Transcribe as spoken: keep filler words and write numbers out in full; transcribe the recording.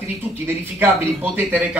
Di tutti verificabili, potete recapitare.